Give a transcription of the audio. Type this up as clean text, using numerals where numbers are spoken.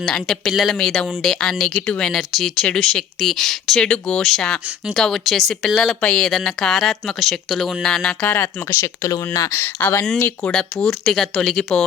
అంటే పిల్లల మీద ఉండే ఆ నెగిటివ్ ఎనర్జీ, చెడు శక్తి, చెడు ఘోష, ఇంకా వచ్చేసి పిల్లలపై ఏదన్నా కారాత్మక శక్తులు ఉన్నా, నకారాత్మక శక్తులు ఉన్నా అవన్నీ కూడా పూర్తిగా తొలగిపోవడం.